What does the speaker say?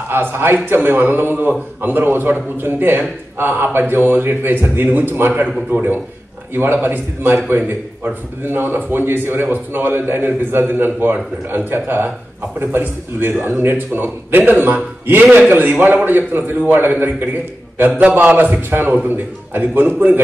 ఆ సాహిత్యం మేము అన్నదమ్ములు అందరం ఒక చోట కూర్చుంటే ఆ పద్యం, లిటరేచర్ దీని గురించి మాట్లాడుకుంటూ ఉండేము. ఇవాళ పరిస్థితి మారిపోయింది. వాడు ఫుడ్ తిన్నామన్నా ఫోన్ చేసి ఎవరే వస్తున్నావా లేదా, నేను పిజ్జా తిన్నాను పో అంటున్నాడు. అంచేత అప్పటి పరిస్థితులు వేరు, అందుకు నేర్చుకున్నాం. రెండోది మా ఏమీ అక్కర్లేదు. ఇవాళ కూడా చెప్తున్నా తెలుగు వాళ్ళందరికీ ఇక్కడికి పెద్ద బాల శిక్ష అని ఒకటి ఉంది, అది కొనుక్కుని.